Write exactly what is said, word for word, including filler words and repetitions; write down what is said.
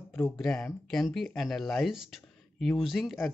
Program can be analyzed using a